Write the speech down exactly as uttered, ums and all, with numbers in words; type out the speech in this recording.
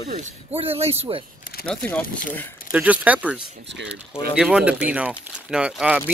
What are they laced with? Nothing, officer. They're just peppers. I'm scared. Give one to Bino. No, uh, Bino.